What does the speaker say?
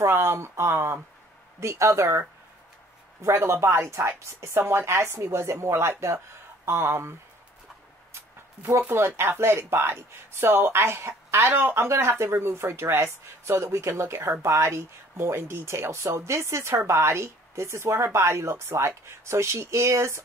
From the other regular body types. Someone asked me, was it more like the Brooklyn athletic body? So I'm gonna have to remove her dress so that we can look at her body more in detail. So this is her body. This is what her body looks like. So she is